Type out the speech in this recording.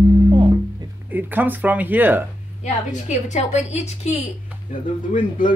Oh, it comes from here. Yeah, which key? Each key. Yeah, the wind blows.